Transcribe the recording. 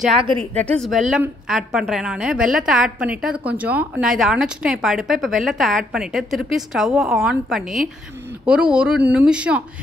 Jaggery, that is வெல்லம் add பண்ணுறேன் நான். வெல்லத்தை ஆட் பண்ணிவிட்டு அது கொஞ்சம் நான் இதை அணைச்சிட்டேன் இப்போ அடுப்பை. இப்போ வெல்லத்தை ஆட் பண்ணிவிட்டு திருப்பி ஸ்டவ்வை ஆன் பண்ணி ஒரு நிமிஷம்.